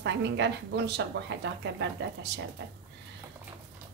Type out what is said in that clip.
صايمين كاع نحبوا نشربوا حاجة هكا باردة تاع الشربات.